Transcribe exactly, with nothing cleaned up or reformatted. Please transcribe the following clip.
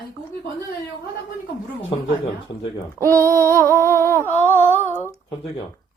아니, 고기 건져내려고 하다 보니까 물을 먹는 거 천재견, 아니야? 천재견, 오오오오. 어. 천재견.